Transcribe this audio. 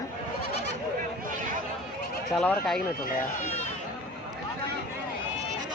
చాలా వరకు ఆగినట్టుండయా.